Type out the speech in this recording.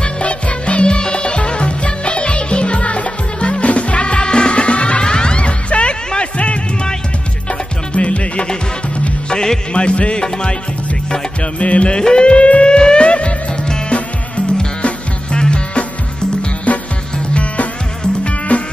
Shake my, shake my, shake my chamele. Shake my, shake my, shake my chamele.